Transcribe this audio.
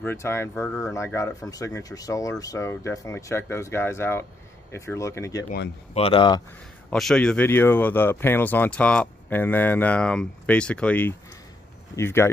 Grid tie inverter, and I got it from Signature Solar, so definitely check those guys out if you're looking to get one. But I'll show you the video of the panels on top, and then basically you've got